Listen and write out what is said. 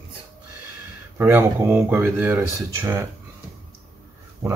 Proviamo comunque a vedere se c'è una.